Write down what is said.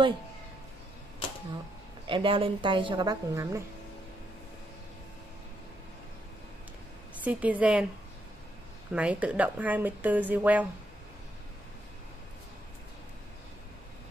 Đó. Em đeo lên tay cho các bác cùng ngắm này. Citizen, máy tự động 24 Jewel.